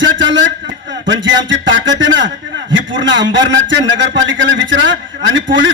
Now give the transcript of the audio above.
चालक, पण जी आमची ताकद आहे ना, ही पूर्ण अंबरनाथच्या नगरपालिकेला विचारा आणि पोलीस.